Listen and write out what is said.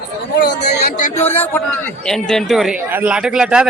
8, 8.5 ಕೊಟ್ಬಿಡ್ತೀವಿ. 8, 8.5. ಅದು ಲಾಟಕ್ ಲಾಟ.